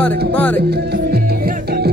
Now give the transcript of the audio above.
طارق طارق.